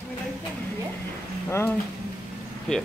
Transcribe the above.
We leave them here? Here.